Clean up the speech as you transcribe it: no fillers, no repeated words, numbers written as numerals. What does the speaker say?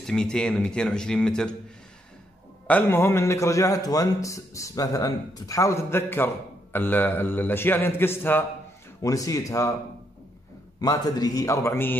200 و220 متر. المهم انك رجعت وانت مثلا تحاول تتذكر الأشياء اللي انت قستها ونسيتها، ما تدري هي 400.